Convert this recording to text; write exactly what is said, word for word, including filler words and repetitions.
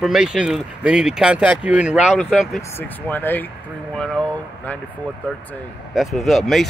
Information, they need to contact you in route or something? six one eight, three one zero, nine four one three. That's what's up. Mason.